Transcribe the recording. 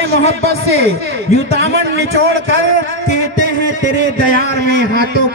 मोहब्बत से यूं दामन निचोड़ कर कहते हैं तेरे दयार में हाथों।